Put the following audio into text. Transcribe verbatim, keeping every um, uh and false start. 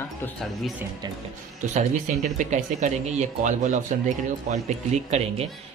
तो service centre पे। तो सर्विस सेंटर पे कैसे करेंगे, ये कॉल वाला ऑप्शन देख रहे हो, कॉल पे क्लिक करेंगे।